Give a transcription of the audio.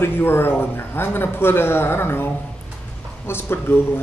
A URL in there. I'm going to put, I don't know, let's put Google.